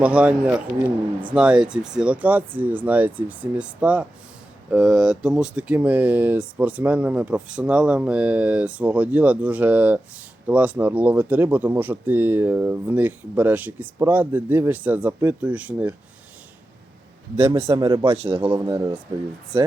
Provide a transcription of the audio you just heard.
Змаганнях він знає ці всі локації, знає ці всі міста. Тому з такими спортсменами, професіоналами свого діла дуже класно ловити рибу, тому що ти в них береш якісь поради, дивишся, запитуєш в них. Де ми саме рибачили, головне не розповів. Це